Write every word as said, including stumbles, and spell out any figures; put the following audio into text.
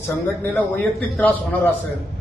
संघटनेला वैयक्तिक त्रास होणार असेल.